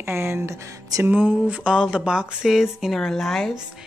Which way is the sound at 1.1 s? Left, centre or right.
Right.